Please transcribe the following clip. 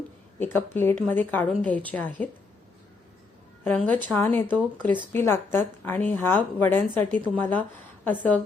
एका प्लेटमध्ये काढून घ्यायचे आहेत. रंग छान येतो, क्रिस्पी लागतात आणि ह्या वड्यांसाठी तुम्हाला असं.